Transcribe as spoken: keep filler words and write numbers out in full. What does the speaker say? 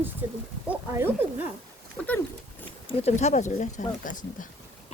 진짜 너무- 어, 아, 여기구나. 어쩐지. 이거 좀 잡아줄래? 잘 까신다.